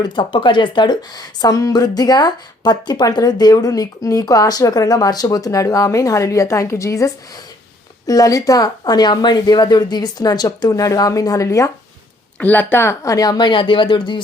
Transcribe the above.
తప్పక చేస్తాడు. సమృద్ధిగా పత్తి పంటను దేవుడు నీకు ఆశీర్వాదకరంగా మార్చబోతున్నాడు. ఆమేన్, హల్లెలూయా. Thank you Jesus. లలిత అనే అమ్మాయిని దేవాదేవుడు దీవిస్తున్నా అని చెప్తూ ఉన్నాడు. ఆమేన్, హల్లెలూయా. లత అనే అమ్మాయిని ఆ దేవాదేవుడు.